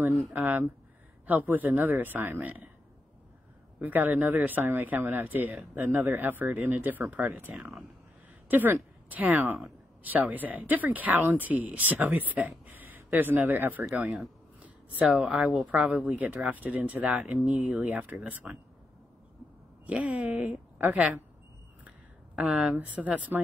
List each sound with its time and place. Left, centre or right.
0.3 s a woman's voice: right
3.8 s a woman's voice: right
14.0 s speech: centre
15.6 s a woman's voice: centre
19.9 s a woman's voice: right